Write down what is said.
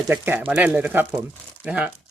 จะแกะมาเล่นเลยนะครับผมนะฮะ